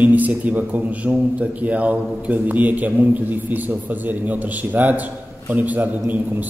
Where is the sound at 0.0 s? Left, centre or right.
Right.